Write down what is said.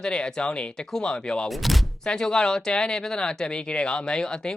သက်တဲ့အကြောင်းတွေတခုမှမပြောပါဘူး။ဆန်ချိုကတော့တန်နဲ့ပြဿနာတက်ပြီးကြတဲ့ကမန်ယူအသင်း